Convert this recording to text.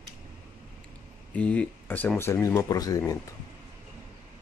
Y hacemos el mismo procedimiento.